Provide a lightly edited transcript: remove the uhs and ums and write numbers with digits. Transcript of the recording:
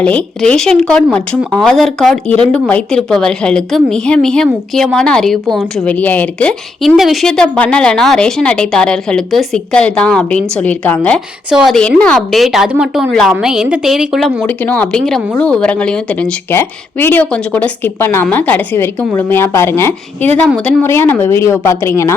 Ration card மற்றும் Aadhaar card இரண்டும் வைத்திருப்பவர்களுக்கு மிக மிக முக்கியமான அறிவிப்பு ஒன்று வெளியாயிருக்கு. இந்த விஷயத்தை பண்ணலைன்னா ரேஷன் அட்டைதாரர்களுக்கு சிக்கல் தான் அப்படின்னு சொல்லியிருக்காங்க. ஸோ அது என்ன அப்டேட், அது மட்டும் இல்லாமல் எந்த தேதிக்குள்ளே முடிக்கணும் அப்படிங்கிற முழு விவரங்களையும் தெரிஞ்சுக்க வீடியோ கொஞ்சம் கூட ஸ்கிப் பண்ணாமல் கடைசி வரைக்கும் முழுமையாக பாருங்கள். இதுதான் முதன்முறையாக நம்ம வீடியோ பார்க்குறீங்கன்னா.